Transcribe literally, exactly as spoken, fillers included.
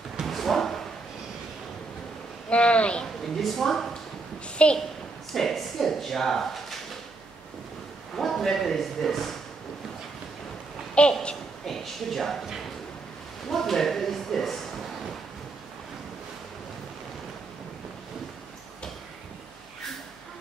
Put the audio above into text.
This one? Nine. And this one? Six. Six. Good job. What letter is this? H. H. Good job. What letter is this?